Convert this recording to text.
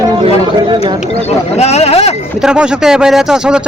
मित्रांनो, पाहू शकता या बैलाचा सौदा.